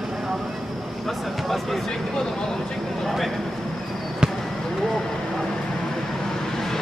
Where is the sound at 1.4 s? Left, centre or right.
Centre.